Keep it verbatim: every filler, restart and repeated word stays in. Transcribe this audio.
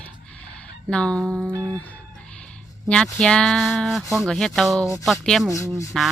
Nó nhà thia khoan người hết tàu bắt tiền mù.